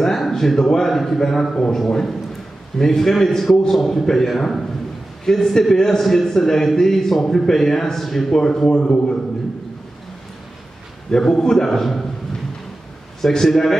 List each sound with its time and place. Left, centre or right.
0.3 s a man's voice: centre
8.4 s a man's voice: centre
11.1 s a man's voice: centre
13.2 s a man's voice: centre